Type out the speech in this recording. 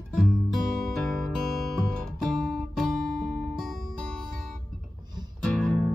(no speech)